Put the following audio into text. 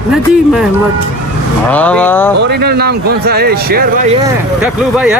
नदीम अहमद। हाँ, ओरिजिनल नाम कौन सा है? शेर भाई है, टकलू भाई है।